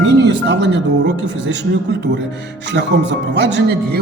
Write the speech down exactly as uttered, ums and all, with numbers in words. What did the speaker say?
Змінює ставлення до уроків фізичної культури шляхом запровадження дієвих.